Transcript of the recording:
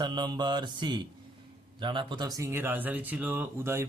Number C. Rana Pratap সিংহের রাজধানী ছিল।